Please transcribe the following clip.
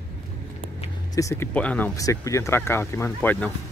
Não sei se aqui pode. Ah, não, pensei que podia entrar carro aqui, mas não pode não.